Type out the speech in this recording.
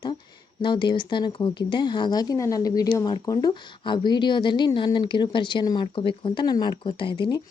ನಾವು ದೇವಸ್ಥಾನಕ್ಕೆ ಹೋಗಿದ್ದೆ. ಹಾಗಾಗಿ ನಾನು ಅಲ್ಲಿ ವಿಡಿಯೋ ಮಾಡಿಕೊಂಡು ಆ ವಿಡಿಯೋದಲ್ಲಿ ನಾನು ನನ್ನ ಕಿರು ಪರಿಚಯನ ಮಾಡ್ಕೋಬೇಕು ಅಂತ ನಾನು ಮಾಡ್ಕೋತಾ ಇದ್ದೀನಿ.